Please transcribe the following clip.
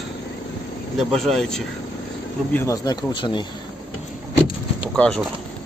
Для бажаючих. Пробіг у нас не кручений. Покажу.